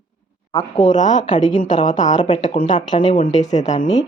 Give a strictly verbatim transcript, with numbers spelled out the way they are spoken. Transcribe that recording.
ఆకుకూర కడిగిన తర్వాత ఆరబెట్టకుండా అట్లనే వండేసేదాన్ని.